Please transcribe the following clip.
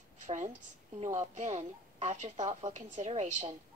Friends? No. Then, after thoughtful consideration,